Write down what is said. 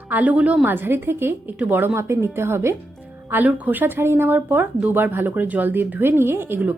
আলুগুলো মাঝারি থেকে একটু বড় মাপের নিতে হবে। আলুর খোসা ছাড়িয়ে নেওয়ার পর দুবার ভালো করে জল দিয়ে ধুয়ে নিয়ে এগুলো।